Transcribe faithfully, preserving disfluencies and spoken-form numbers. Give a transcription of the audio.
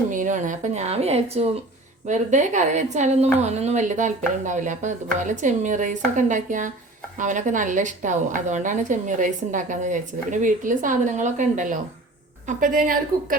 ചെമ്മീനുമാണ്. അപ്പം ഞാൻ വിചാരിച്ചു വെറുതെ കറി വെച്ചാലൊന്നും മോനൊന്നും വലിയ താല്പര്യം ഉണ്ടാവില്ല. അപ്പം അതുപോലെ ചെമ്മീൻ റൈസൊക്കെ ഉണ്ടാക്കിയാൽ അവനൊക്കെ നല്ല ഇഷ്ടമാവും. അതുകൊണ്ടാണ് ചെമ്മീൻ റൈസ് ഉണ്ടാക്കാമെന്ന് വിചാരിച്ചത്. പിന്നെ വീട്ടിൽ സാധനങ്ങളൊക്കെ ഉണ്ടല്ലോ. അപ്പോൾ ഇതേ ഞാൻ ഒരു കുക്കർ.